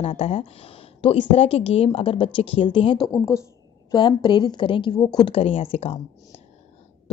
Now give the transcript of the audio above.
बनाता है। तो इस तरह के गेम अगर बच्चे खेलते हैं तो उनको स्वयं प्रेरित करें कि वो खुद करें ऐसे काम।